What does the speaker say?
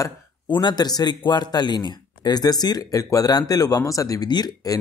Una tercera y cuarta línea. Es decir, el cuadrante lo vamos a dividir en